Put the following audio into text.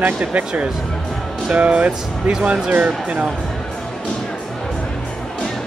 Connected pictures. So it's these ones are, you know,